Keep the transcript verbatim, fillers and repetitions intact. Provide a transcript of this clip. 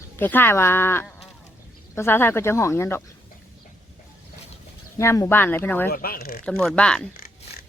คล้ายๆว่า ภาษาไทยก็จะห้องหยังดอก ย่ามหมู่บ้านอะไรพี่น้องเอ้ย ตรวจบ้านเหรอ ตำรวจบ้าน